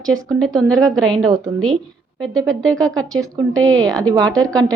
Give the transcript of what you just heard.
చేసుకుంటే తొందరగా గ్రైండ్ అవుతుంది. పెద్ద పెద్దగా కట్ చేసుకుంటే అది వాటర్ కంటెంట్.